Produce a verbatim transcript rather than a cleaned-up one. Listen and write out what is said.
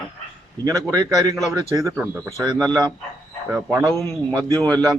ഇങ്ങനെ കുറേ കാര്യങ്ങൾ അവർ ചെയ്തിട്ടുണ്ട്. പക്ഷേ എന്നെല്ലാം ഏഹ്, പണവും മദ്യവും എല്ലാം.